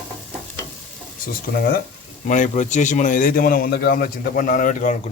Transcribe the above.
చూసుకున్నాం కదా. మనం ఇప్పుడు వచ్చేసి మనం ఏదైతే మనం 100 గ్రాముల చింతపండు నానబెట్టుకోవాలనుకున్నాం.